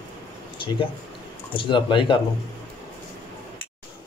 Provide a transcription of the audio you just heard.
ٹھیک ہے، اچھی طرح اپلائی کر لو۔